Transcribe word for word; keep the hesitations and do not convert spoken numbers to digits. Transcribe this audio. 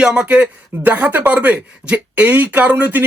আমাকে দেখাতে পারবে যে এই কারণে তিনি?